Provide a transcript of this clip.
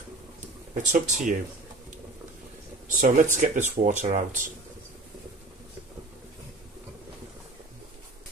It's up to you. So let's get this water out.